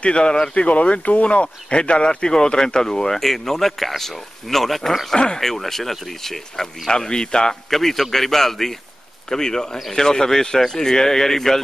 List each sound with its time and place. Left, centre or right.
0.0 s speech: left; by 5.1 s centre
5.1 s speech: centre
6.9 s speech: centre
7.7 s speech: centre